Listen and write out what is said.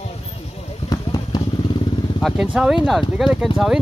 Aquí en Sabinas, dígale que en Sabinas.